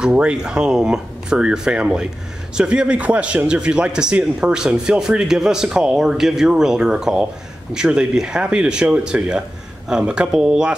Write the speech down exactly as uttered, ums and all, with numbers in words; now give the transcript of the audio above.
Great home for your family. So if you have any questions or if you'd like to see it in person, feel free to give us a call or give your realtor a call. I'm sure they'd be happy to show it to you. Um, a couple last